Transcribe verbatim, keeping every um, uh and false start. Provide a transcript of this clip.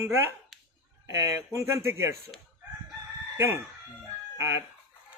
তোমরা আহ, কোনখান থেকে আসছো, কেমন? আর।